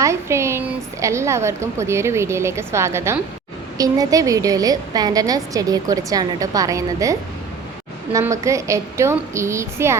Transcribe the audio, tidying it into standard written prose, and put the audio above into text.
Hi friends, എല്ലാവർക്കും പുതിയൊരു വീഡിയോയിലേക്ക് സ്വാഗതം. ഇന്നത്തെ വീഡിയോയിൽ പാൻഡനസ് ചെടിയെക്കുറിച്ചാണ് കേട്ടോ പറയുന്നത്. നമുക്ക് ഏറ്റവും ഈസി.